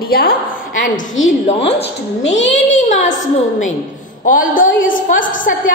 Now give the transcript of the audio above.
India, and he launched many mass movement. Although his first